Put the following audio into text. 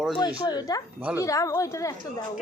কই কই ওটা? ভালো। কি রাম, ওইটারে একটা দাও।